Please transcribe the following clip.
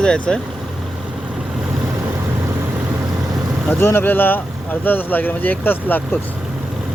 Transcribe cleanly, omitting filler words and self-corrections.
जायचं आहे. अजून आपल्याला अर्धा तास लागेल, म्हणजे एक तास लागतोच.